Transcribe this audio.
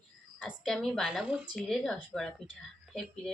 আজকে আমি বানাবো চিড়ের রসবড়া পিঠা। এই চিড়ের।